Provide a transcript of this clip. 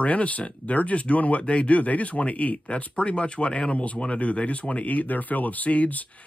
Innocent. They're just doing what they do. They just want to eat. That's pretty much what animals want to do. They just want to eat their fill of seeds.